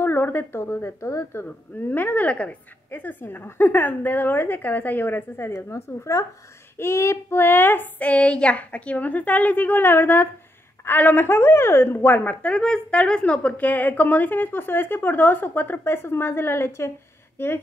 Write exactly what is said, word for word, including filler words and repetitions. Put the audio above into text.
Dolor de todo, de todo, de todo, menos de la cabeza, eso sí no, de dolores de cabeza yo gracias a Dios no sufro. Y pues eh, ya, aquí vamos a estar, les digo la verdad, a lo mejor voy a Walmart, tal vez, tal vez no, porque como dice mi esposo, es que por dos o cuatro pesos más de la leche, debe.